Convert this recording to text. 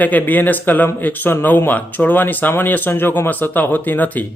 કે બીએનએસ કલમ 109માં છોડવાની સામાન્ય સંજોગોમાં સત્તા હોતી નથી.